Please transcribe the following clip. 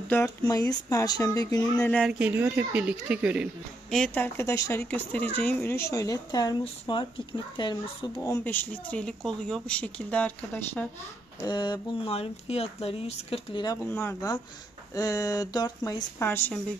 4 Mayıs Perşembe günü neler geliyor hep birlikte görelim. Evet arkadaşlar, göstereceğim ürün şöyle termos var. Piknik termosu. Bu 15 litrelik oluyor. Bu şekilde arkadaşlar. Bunların fiyatları 140 lira. Bunlar da 4 Mayıs Perşembe.